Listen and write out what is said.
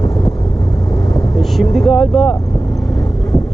Şimdi galiba.